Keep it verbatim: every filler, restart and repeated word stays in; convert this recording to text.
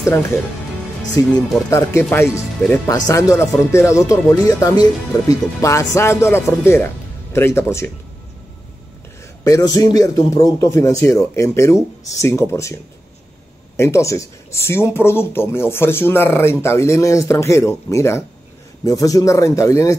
Extranjero, sin importar qué país, pero es pasando a la frontera, doctor, Bolivia también, repito, pasando a la frontera, treinta por ciento. Pero si invierte un producto financiero en Perú, cinco por ciento. Entonces, si un producto me ofrece una rentabilidad en el extranjero, mira, me ofrece una rentabilidad en el